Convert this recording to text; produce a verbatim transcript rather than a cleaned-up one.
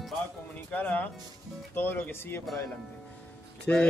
Va a comunicar a todo lo que sigue para adelante. Sí.